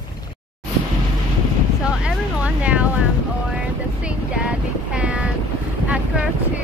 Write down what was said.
So everyone, now I'm on the thing that we can go to.